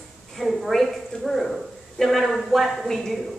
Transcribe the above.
can break through no matter what we do.